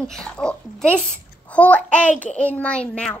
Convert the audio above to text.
This whole egg in my mouth.